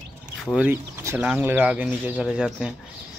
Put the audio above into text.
फौरी छलांग लगा के नीचे चले जाते हैं।